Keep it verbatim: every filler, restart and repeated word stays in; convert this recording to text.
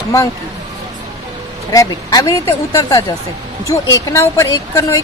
Monkey, rabbit. આવી રીતે ઉતરતા જશે. જો એકના ઉપર એકનો એક.